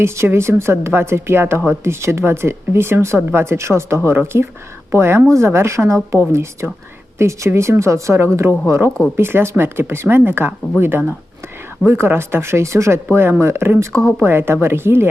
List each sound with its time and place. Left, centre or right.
0.0 s a woman's voice: right